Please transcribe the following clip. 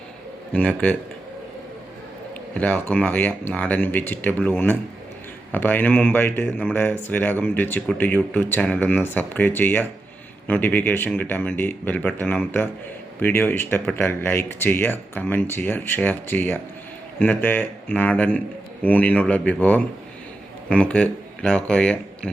നിങ്ങൾക്ക് എല്ലാവർക്കും അറിയാം, നാടൻ വെജിറ്റബിൾ ഊണ്. അപ്പോൾ അതിന് മുമ്പായിട്ട് നമ്മുടെ ശ്രീരാഗം രുചിക്കൂട്ട് യൂട്യൂബ് ചാനലൊന്ന് സബ്സ്ക്രൈബ് ചെയ്യുക. നോട്ടിഫിക്കേഷൻ കിട്ടാൻ വേണ്ടി ബെൽ ബട്ടൺ അമർത്തുക. വീഡിയോ ഇഷ്ടപ്പെട്ടാൽ ലൈക്ക് ചെയ്യുക, കമൻറ്റ് ചെയ്യുക, ഷെയർ ചെയ്യുക. ഇന്നത്തെ നാടൻ ഊണിനുള്ള വിഭവം നമുക്ക് എല്ലാവർക്കും അറിയാം.